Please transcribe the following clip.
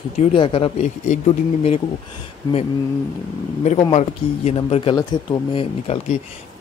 Attitude है। अगर आप एक दो दिन में मेरे को मार्क कि ये नंबर गलत है तो मैं निकाल के।